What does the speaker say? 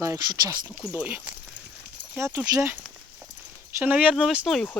Знаю, якщо чесно, кудою. Я тут вже ще, мабуть, весною ходила.